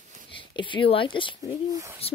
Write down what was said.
If you like this video,